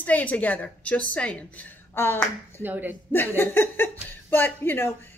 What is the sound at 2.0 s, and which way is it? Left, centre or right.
Speech, left.